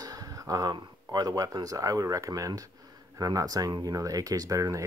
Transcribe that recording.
Are the weapons that I would recommend. And I'm not saying, you know, the AK is better than the